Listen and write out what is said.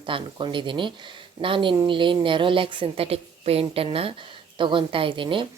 ಅಂದ್ಕೊಂಡಿದ್ದೀನಿ. ನಾನಿಲ್ಲಿ ನೆರೋಲ್ಯಾಕ್ ಸಿಂಥೆಟಿಕ್ ಪೇಂಟನ್ನು ತೊಗೊತಾ ಇದ್ದೀನಿ.